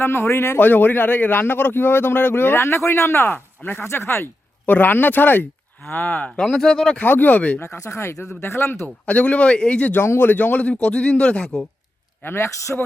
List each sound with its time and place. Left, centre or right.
0.0 s speech: left
0.6 s a man's voice: left
6.4 s speech: centre
7.0 s a man's voice: left
7.6 s speech: left
9.0 s a man's voice: left
9.9 s a man's voice: left; by 11.6 s centre
12.2 s speech: left